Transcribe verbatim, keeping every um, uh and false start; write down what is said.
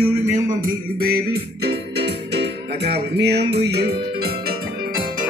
You remember me, baby, like I remember you.